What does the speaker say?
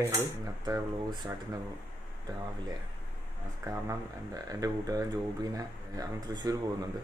ഇന്നത്തെ vlog start ചെയ്യുന്നത് രാവിലെ. കാരണം എന്റെ കൂട്ടുകാരൻ ജോബിനെ അവൻ തൃശ്ശൂർ പോകുന്നുണ്ട്.